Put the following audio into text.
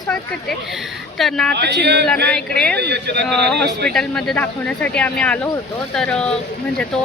स्वागत करते. तर ना आता चिनूला ना इकडे हॉस्पिटलमध्ये दाखवण्यासाठी आम्ही आलो होतो. तर म्हणजे तो.